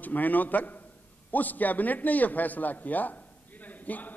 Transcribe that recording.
महीनों तक उस कैबिनेट ने यह फैसला किया कि।